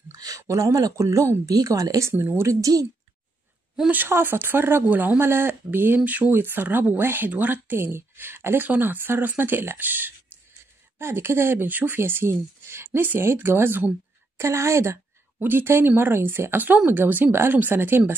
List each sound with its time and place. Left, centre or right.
0.1 s a sound: right
0.4 s speech: right
2.4 s speech: right
3.9 s speech: right
15.4 s speech: right